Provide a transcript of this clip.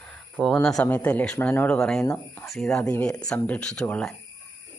പോകുന്ന സമയത്ത് ലക്ഷ്മണനോട് പറയുന്നു സീതാദേവിയെ സംരക്ഷിച്ചു കൊള്ളാൻ.